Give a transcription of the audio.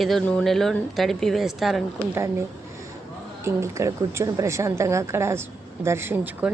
ఏదో నూనెలో తడిపి వేస్తారనుకుంటాండి. ఇంక ఇక్కడ కూర్చొని ప్రశాంతంగా అక్కడ దర్శించుకొని.